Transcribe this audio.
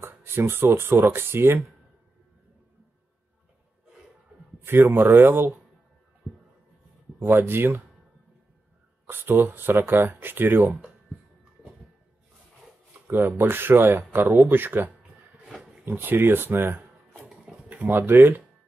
747 фирмы Revell в 1 к 144. Такая большая коробочка, интересная модель.